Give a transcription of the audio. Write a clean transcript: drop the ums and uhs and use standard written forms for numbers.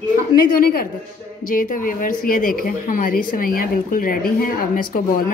नहीं, दोनों कर दो जी। तो व्यूअर्स, ये देखें, हमारी सेवइयाँ बिल्कुल रेडी हैं। अब मैं इसको बॉल में।